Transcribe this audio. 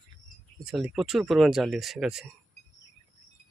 জালি, প্রচুর পরিমাণ জালি আছে গাছে।